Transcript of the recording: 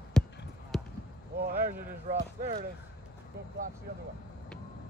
Well, there it is, Ross. There it is. Go cross the other way.